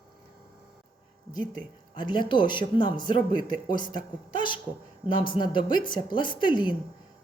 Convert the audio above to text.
Діти, а для того, щоб нам зробити ось таку пташку, нам знадобиться пластилін.